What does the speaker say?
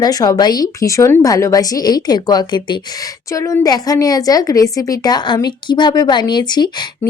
সবাই ভীষণ ভালোবাসি এই ঠেকুয়া খেতে। চলুন দেখা নেওয়া যাক রেসিপিটা আমি কিভাবে বানিয়েছি।